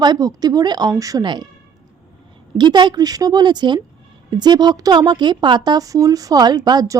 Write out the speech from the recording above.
সবাই ভক্তি ভরে অংশ নেয়। গীতায় কৃষ্ণ বলেছেন, যে ভক্ত আমাকে পাতা, ফুল, ফল বা